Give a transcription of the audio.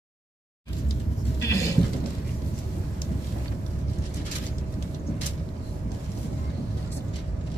(no speech)